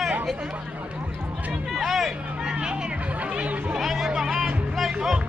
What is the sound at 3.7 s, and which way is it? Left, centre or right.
Speech, centre.